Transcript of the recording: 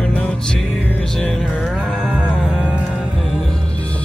No tears in her eyes.